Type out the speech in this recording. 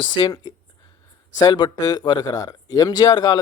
உசேன் செயல்பட்டு வருகிறார். எம்ஜிஆர் கால.